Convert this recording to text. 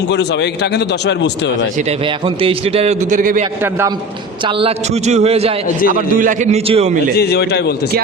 করে হবে, এটা কিন্তু 10 বার বুঝতে হবে ভাই। সেটাই ভাই, এখন 23 লিটারের দুধের গাভী একটার দাম 4 লাখ ছুঁই ছুঁই হয়ে যায়, আবার 2 লাখের নিচেও মিলে। জি জি, ওইটাই বলতেছি।